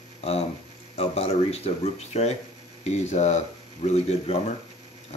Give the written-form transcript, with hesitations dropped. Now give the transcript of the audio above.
El Baterista Rupestre, he's a really good drummer.